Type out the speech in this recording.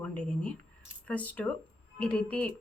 ತೊಗೊಂಡಿದ್ದೀನಿ. ಫಸ್ಟು ಈ ರೀತಿ.